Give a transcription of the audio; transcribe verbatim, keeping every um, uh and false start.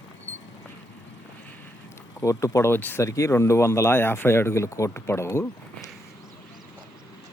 Court పొడవు వచ్చేసరికి రెండు వందల యాభై అడుగుల కోర్టు పొడవు.